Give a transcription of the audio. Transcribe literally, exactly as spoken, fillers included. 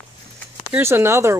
Here's another